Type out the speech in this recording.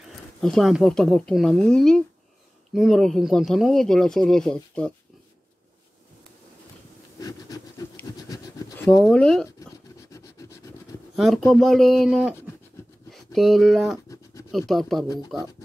Facciamo portafortuna mini numero 59 della serie 7. Sole, arcobaleno, stella e tartaruga.